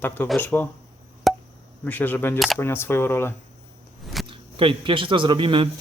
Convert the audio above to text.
Tak to wyszło. Myślę, że będzie spełniał swoją rolę. Ok, pierwsze co zrobimy,